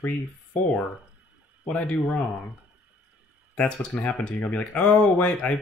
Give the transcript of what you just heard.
3, 4. What'd I do wrong? That's what's going to happen to you. You're going to be like, oh, wait, I